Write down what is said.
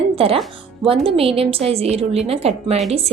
ನಂತರ ಒಂದು medium size ಈರುಳ್ಳಿನ ಕಟ್ ಮಾಡಿ.